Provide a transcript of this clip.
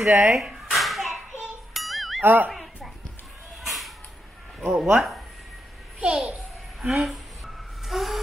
Today? Oh, what? Pig. Huh?